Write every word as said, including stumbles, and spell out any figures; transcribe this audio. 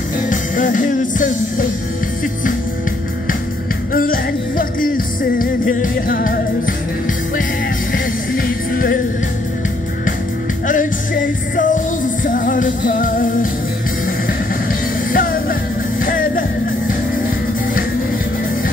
The hills of the city, land fuckers and heavy hearts, where flesh meets flesh, and unchained souls are torn apart.